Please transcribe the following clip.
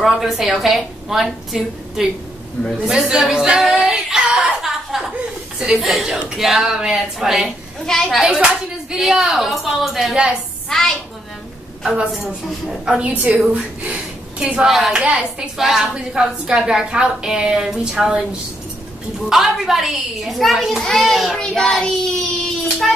We're all gonna say, okay? 1, 2, 3. Mr. So it's that joke. Yeah, man, it's funny. Okay. Thanks for watching this video. Go follow them. Yes. Hi. Follow them. I was on YouTube. Kitty Swallow. Yeah. Yes. Thanks for watching. Please comment, subscribe to our account, and we challenge people. Everybody. Subscribing is free. Everybody. Subscribe.